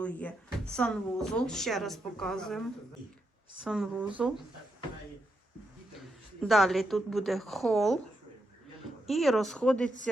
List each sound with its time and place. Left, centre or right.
0.0 s speech: centre
3.6 s speech: centre
6.0 s a woman's voice: centre
9.0 s speech: centre